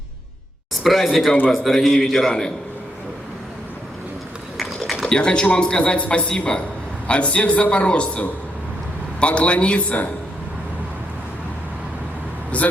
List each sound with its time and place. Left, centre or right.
0.8 s a man's voice: centre
5.0 s speech: centre
12.5 s speech: left